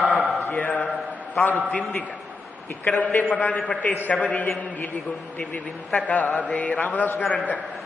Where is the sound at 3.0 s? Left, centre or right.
Left.